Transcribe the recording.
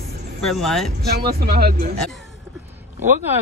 For lunch. That was my husband. What kind